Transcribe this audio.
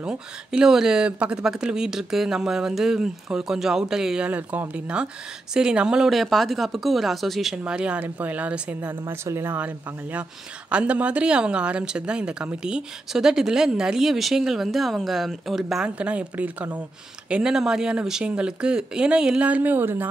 இல்லை ஒரு பக்கத்து பக்கத்தில் வீடு இருக்குது, நம்ம வந்து ஒரு கொஞ்சம் அவுட்டர் ஏரியாவில் இருக்கோம் அப்படின்னா, சரி நம்மளுடைய பாதுகாப்புக்கு ஒரு அசோசியேஷன் மாதிரி ஆரம்பிப்போம் எல்லோரும் சேர்ந்து, அந்த மாதிரி சொல்லிலாம் ஆரம்பிப்பாங்க இல்லையா? அந்த மாதிரி அவங்க ஆரம்பித்தது தான் இந்த committee. So that இதில் நிறைய விஷயங்கள் வந்து அவங்க ஒரு பேங்க்னா எப்படி இருக்கணும், என்னென்ன மாதிரியான விஷயங்களுக்கு, ஏன்னா எல்லாருமே ஒரு